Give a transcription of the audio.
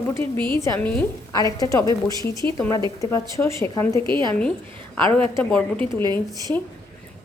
বরবটির বীজ আমি আরেকটা টবে বসিয়েছি, তোমরা দেখতে পাচ্ছ। সেখান থেকেই আমি আরও একটা বরবটি তুলে নিচ্ছি।